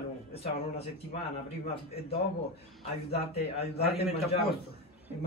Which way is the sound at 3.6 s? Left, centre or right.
Left.